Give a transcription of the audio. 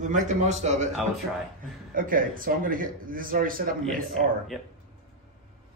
Make the most of it. I will try. Okay, so I'm going to hit, this is already set up, I'm going to hit R. Yep.